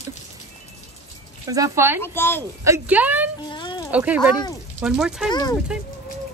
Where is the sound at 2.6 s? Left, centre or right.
Centre.